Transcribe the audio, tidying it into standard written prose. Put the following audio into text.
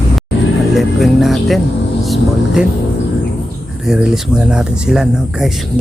Ang left wing natin, small din. Re-release muna natin sila, no guys.